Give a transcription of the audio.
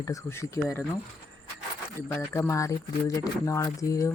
സൂക്ഷിക്കുമായിരുന്നു. ഇപ്പം അതൊക്കെ മാറി പുതിയ പുതിയ ടെക്നോളജിയും.